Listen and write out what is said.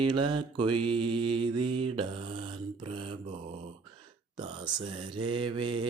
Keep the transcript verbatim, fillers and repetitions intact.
കൊയ്തിടാൻ പ്രഭോ ദാസരെ.